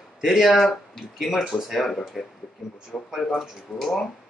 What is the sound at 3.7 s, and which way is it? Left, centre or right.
Speech, centre.